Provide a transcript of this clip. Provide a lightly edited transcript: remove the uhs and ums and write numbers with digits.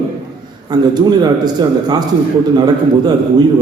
அங்கே junior artist அந்த costume போட்டு நடக்கும்போது அதுக்கு உயிர்.